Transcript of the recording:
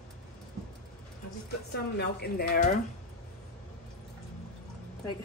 I just put some milk in there. Like